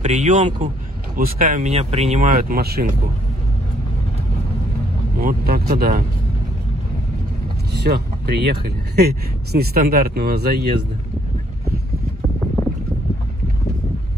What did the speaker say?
Приемку. Пускай у меня принимают машинку. Вот так-то да. Все, приехали с нестандартного заезда.